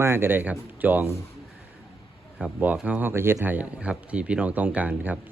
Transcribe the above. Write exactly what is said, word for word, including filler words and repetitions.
มาก็ได้ครับ จอง ครับบอกเขาเขาก็เฮ็ดให้ครับ ที่พี่น้องต้องการครับ